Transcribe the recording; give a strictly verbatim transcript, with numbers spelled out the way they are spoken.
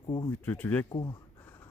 Czy, czy wieku.